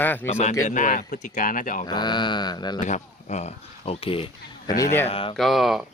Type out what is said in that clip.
มี ประมาณเดือนหน้า สวนเก๊กฮวย พฤศจิกาน่าจะออกดอกแล้ว นั่นแหละครับโอเคทีนี้เนี่ย ครับ ก็